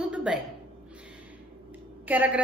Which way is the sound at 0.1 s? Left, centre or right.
Centre.